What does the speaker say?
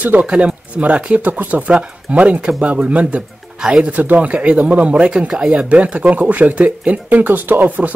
Sidoo kale maraakiibta ku safra marinka Baabulmandab. Hay-adda sirdoonka ciidamada Maraykanka ayaa Pentagonka u sheegtay in inkasta oo fursad.